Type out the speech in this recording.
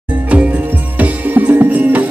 (no speech)